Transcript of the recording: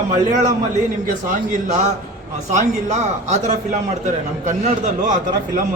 ಮಲಯಾಳಮಲ್ಲಿ ನಿಮಗೆ ಸಾಂಗ್ ಇಲ್ಲ, ಸಾಂಗ್ ಇಲ್ಲ, ಆ ಥರ ಫಿಲಮ್ ಮಾಡ್ತಾರೆ. ನಮ್ಮ ಕನ್ನಡದಲ್ಲೂ ಆ ಥರ ಫಿಲಮ್.